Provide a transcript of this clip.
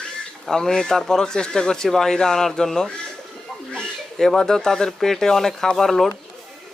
আমি তারপরও চেষ্টা করছি বাহিরে আনার জন্য। এবাদেও তাদের পেটে অনেক খাবার লোড।